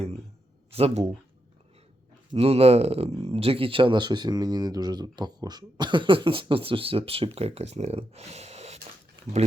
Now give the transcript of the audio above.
Забув. Ну, на Джекі Чана щось він мені не дуже тут похож. Це все ошибка якась, наверное. Блін.